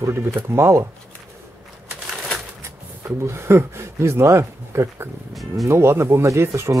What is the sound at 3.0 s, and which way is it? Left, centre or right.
Speech, right.